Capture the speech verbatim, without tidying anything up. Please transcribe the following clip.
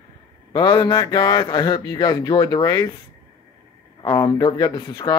But other than that, guys, I hope you guys enjoyed the race. Um, don't forget to subscribe.